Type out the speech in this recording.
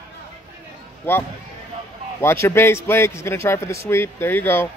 Wow. Watch your base, Blake. He's going to try for the sweep. There you go.